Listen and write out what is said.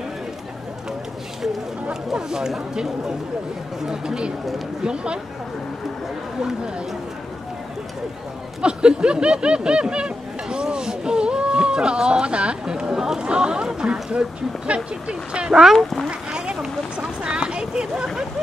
គ្នាយំហ៎យំធ្វើអីអូល្អតា បង ឯងកុំយំសង្សារអីទៀត។